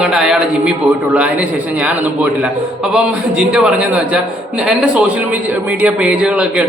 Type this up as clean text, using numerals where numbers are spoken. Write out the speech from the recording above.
അയാളുടെ ജിമ്മിൽ പോയിട്ടുള്ളൂ, അതിനുശേഷം ഞാനൊന്നും പോയിട്ടില്ല. അപ്പം ജിന്റോ പറഞ്ഞതെന്ന് വെച്ചാൽ എന്റെ സോഷ്യൽ മീഡിയ പേജുകളൊക്കെ.